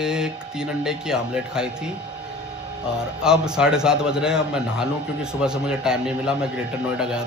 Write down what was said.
एक 3 अंडे की आमलेट खाई थी और अब 7:30 बज रहे हैं। अब मैं नहा लूँ क्योंकि सुबह से मुझे टाइम नहीं मिला, मैं ग्रेटर नोएडा गया।